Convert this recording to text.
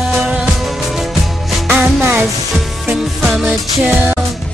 Am I suffering from a chill?